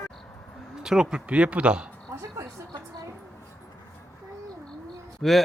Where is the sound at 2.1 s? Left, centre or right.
Right.